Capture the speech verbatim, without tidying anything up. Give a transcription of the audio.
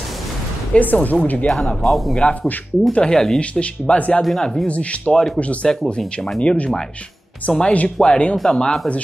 Esse é um jogo de guerra naval com gráficos ultra realistas e baseado em navios históricos do século vinte, é maneiro demais. São mais de quarenta mapas.